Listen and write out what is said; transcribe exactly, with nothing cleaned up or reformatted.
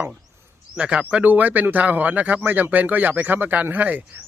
นะครับ ก็ดูไว้เป็นอุทาหรณ์นะครับ ไม่จำเป็นก็อย่าไปค้ำประกันให้